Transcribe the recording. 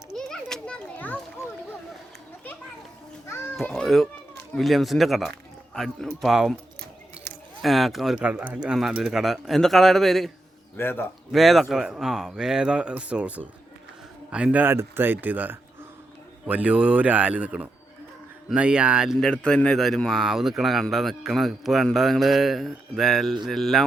ഒരു വില്യംസിന്റെ കട, പാവം ഒരു കട, നല്ലൊരു കട. എന്താ കടയുടെ പേര്? വേദ. വേദ. ആ, വേദ സ്റ്റോഴ്സ്. അതിന്റെ അടുത്തായിട്ട് ഇതാ വലിയൊരു ആല് നിൽക്കണു. എന്നാൽ ഈ ആലിന്റെ അടുത്ത് തന്നെ ഇതാ ഒരു മാവ് നിൽക്കണ കണ്ട നിൽക്കണ. ഇപ്പോൾ കണ്ട നിങ്ങൾ ഇതെല്ലാം.